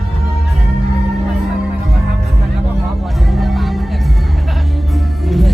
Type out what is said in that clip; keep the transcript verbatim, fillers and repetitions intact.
แล้วก็ขอพรจากพ่อป่าเหมือนกัน